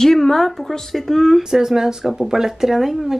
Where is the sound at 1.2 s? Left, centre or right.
Centre.